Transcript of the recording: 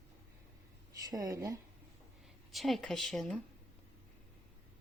Şöyle çay kaşığının.